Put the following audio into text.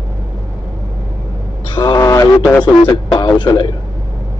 太多信息爆出嚟啦。